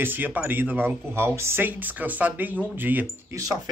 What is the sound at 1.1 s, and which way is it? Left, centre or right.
Speech, right.